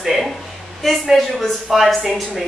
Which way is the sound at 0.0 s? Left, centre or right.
Centre.